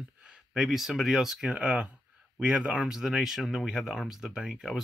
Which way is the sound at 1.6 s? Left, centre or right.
Right.